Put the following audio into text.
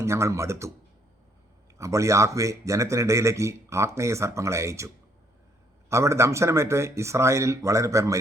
ഞങ്ങൾ മടുത്തു. അപ്പോൾ യാഹ്വേ ജനത്തിനിടയിലേക്ക് ആഗ്നേയ സർപ്പങ്ങളെ അയച്ചു. അവരുടെ ദംശനമേറ്റ് ഇസ്രായേലിൽ വളരെ പേർ.